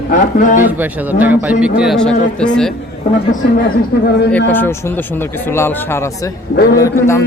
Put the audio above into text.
20-22 হাজার টাকা ভাই বিক্রির আশা করতেছে। এই পাশেও সুন্দর সুন্দর কিছু লাল সার আছে, এগুলোর একটু দাম।